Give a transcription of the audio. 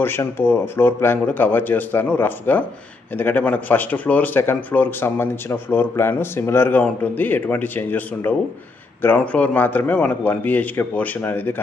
Portion floor plan కూడా cover చేస్తాను రఫ్గా, ఎందుకంటే మనకు first floor, second ఫ్లోర్కి సంబంధించిన ఫ్లోర్ ప్లాన్ సిమిలర్గా ఉంటుంది, ఎటువంటి చేంజెస్ ఉండవు. గ్రౌండ్ ఫ్లోర్ మాత్రమే మనకు 1 BHK portion అనేది.